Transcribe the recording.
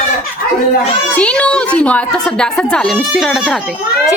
चिनू, चिनू, आता सध्या असंच झालं, नुसती रडत राहते.